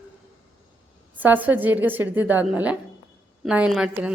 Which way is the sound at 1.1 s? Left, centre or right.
Centre.